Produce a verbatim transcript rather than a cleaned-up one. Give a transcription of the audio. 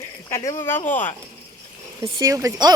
กันจะมาพ่อ ปลาซิวปลาซิวโอ้ย